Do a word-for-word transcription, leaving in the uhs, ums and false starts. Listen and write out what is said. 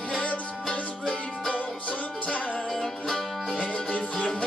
Had this misery for some time, and if you